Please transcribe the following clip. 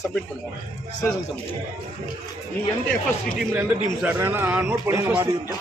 Submit பண்ணுவோம், station submit. நீங்கள் எந்த எஃப்எஸ்டி டீமில் எந்த டீம் சார்? ஏன்னா நோட் பண்ணி.